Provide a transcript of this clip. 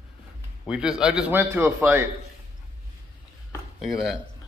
I just went to a fight. Look at that.